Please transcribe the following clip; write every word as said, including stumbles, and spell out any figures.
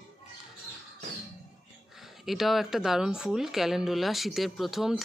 এটাও একটা দারুণ ফুল, ক্যালেন্ডুলা, শীতের প্রথম।